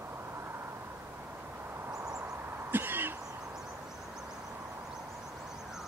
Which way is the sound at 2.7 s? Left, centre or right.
Right.